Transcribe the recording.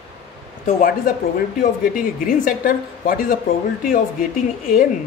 तो what is the probability of getting a green sector, what is the probability of getting a